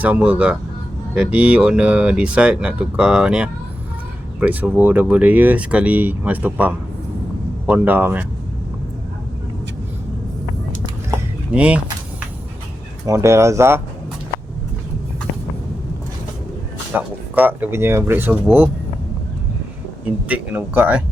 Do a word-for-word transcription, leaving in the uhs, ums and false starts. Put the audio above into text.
Sama juga. Jadi owner decide nak tukar ni lah, brake servo double layer sekali master pump Honda punya. Ni model Azhar. Nak buka dia punya brake servo, intake kena buka eh.